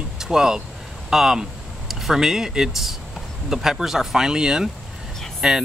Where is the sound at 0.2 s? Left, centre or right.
Centre.